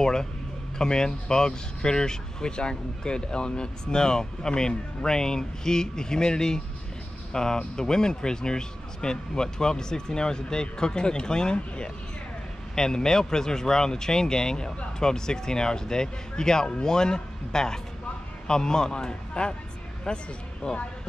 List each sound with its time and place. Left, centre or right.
0.0 s speech: centre